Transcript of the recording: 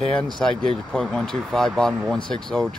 10, side gauge 0.125, bottom of 160.